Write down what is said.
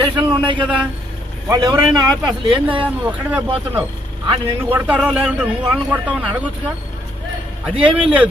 స్టేషన్లు ఉన్నాయి కదా, వాళ్ళు ఎవరైనా ఆపి అసలు ఏందయ్యా నువ్వు ఒక్కడవే పోతున్నావు, ఆయన నిన్ను కొడతారో లేకుంటే నువ్వు వాళ్ళని కొడతావు అని అడగొచ్చుగా. అది ఏమీ లేదు.